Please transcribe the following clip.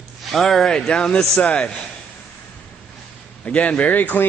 All right, down this side. Again, very clean.